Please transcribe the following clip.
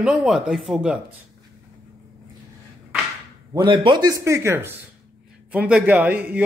You know what? I forgot. When I bought these speakers from the guy, he